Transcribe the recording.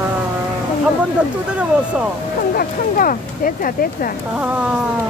한 번 더 두드려 보소. 큰 거, 큰 거. 됐어, 됐어. 아.